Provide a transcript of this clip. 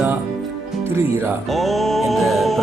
திரு இரா என்ற.